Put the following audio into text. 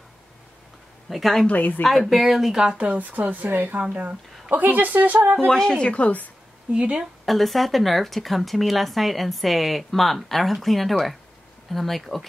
Like, I'm lazy. I barely got those clothes today. Calm down. Okay, just do the shout out of the day. Who washes your clothes? You do? Alyssa had the nerve to come to me last night and say, Mom, I don't have clean underwear. And I'm like, okay.